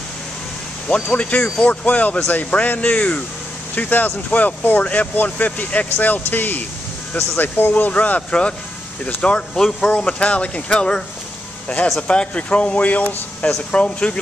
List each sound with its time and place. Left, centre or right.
0.8 s speech: left
9.6 s speech: centre
12.1 s speech: left